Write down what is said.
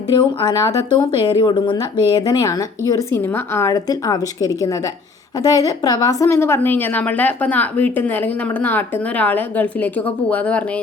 ദാരിദ്ര്യവും അനാഥത്വവും പേറി ഒടുങ്ങുന്ന വേദനയാണ് ഈ ഒരു സിനിമ ആഴത്തിൽ ആവിഷ്കരിക്കുന്നത്. അതായത് പ്രവാസം എന്ന് പറഞ്ഞു കഴിഞ്ഞാൽ നമ്മളുടെ ഇപ്പം വീട്ടിൽ നിന്ന് അല്ലെങ്കിൽ നമ്മുടെ നാട്ടിൽ നിന്ന് ഒരാൾ ഗൾഫിലേക്കൊക്കെ പോകുകയെന്ന് പറഞ്ഞു.